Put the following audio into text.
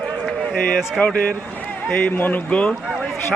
এই স্কাউটের এই মনোজ্ঞ।